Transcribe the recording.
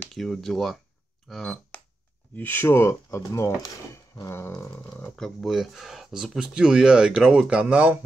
Такие вот дела. Еще одно, как бы запустил я игровой канал.